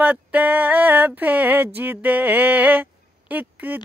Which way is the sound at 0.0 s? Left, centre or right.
Right.